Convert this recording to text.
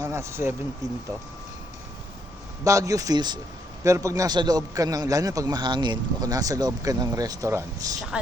Nasa 17 to. Baguio feels, pero pag nasa loob ka ng, lalo na pag mahangin, o kung nasa loob ka ng restaurants. Tsaka.